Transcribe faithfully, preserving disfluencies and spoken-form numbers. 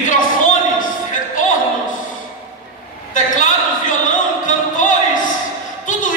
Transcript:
Microfones, retornos, teclado, violão, cantores, tudo.